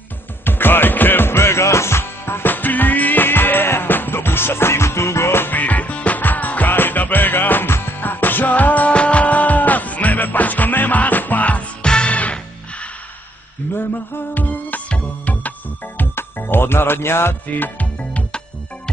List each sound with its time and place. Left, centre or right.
0.5 s music: left
5.5 s music: left
11.8 s music: centre
13.7 s music: left
16.3 s speech: left
17.7 s music: left